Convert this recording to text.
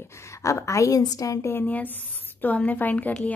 अब आई इंस्टेंटेनियस तो हमने फाइंड कर लिया।